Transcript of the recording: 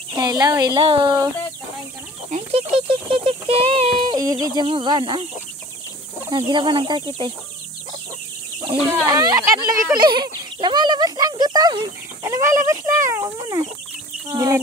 Hello, hello. Ay, chiki, chiki, chiki. I-video mo ba, ah? Nagila ba ng kakit eh? Ay, kan labi ko lumalabas na ang gutom. Lumalabas na. Huwag mo na. Gila.